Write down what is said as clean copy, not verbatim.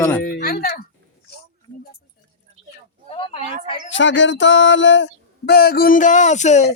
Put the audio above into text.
শাকের তলে বেগুন গাছে।